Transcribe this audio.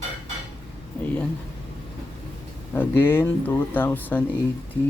Ayan. Again, 2018.